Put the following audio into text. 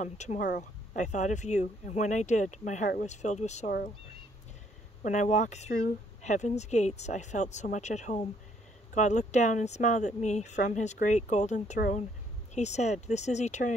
Tomorrow. I thought of you, and when I did, my heart was filled with sorrow. When I walked through heaven's gates, I felt so much at home. God looked down and smiled at me from his great golden throne. He said, "This is eternity.